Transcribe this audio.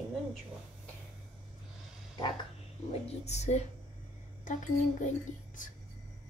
Но ничего. Так, годится. Так не годится.